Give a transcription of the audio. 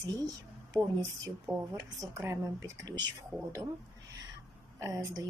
Свій повністю поверх з окремим під ключ входом. Здають.